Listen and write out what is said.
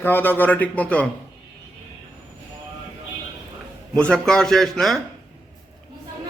খাওয়া দাওয়া করো ঠিক মতো। মুসাব খাওয়া শেষ না?